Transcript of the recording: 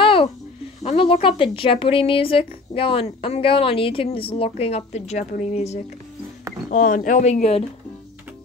Oh, I'm gonna look up the Jeopardy music. I'm going on YouTube and just looking up the Jeopardy music. On, it'll be good.